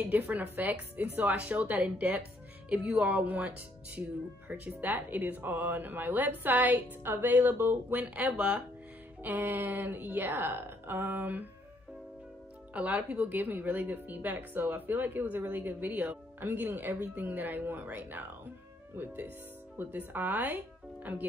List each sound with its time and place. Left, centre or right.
0.0 s speech: right
12.7 s speech: right